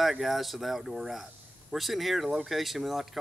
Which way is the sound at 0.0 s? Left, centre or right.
Centre.